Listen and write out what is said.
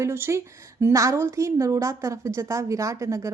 આવેલો છે. નારોલથી નરોડા તરફ જતા વિરાટનગર.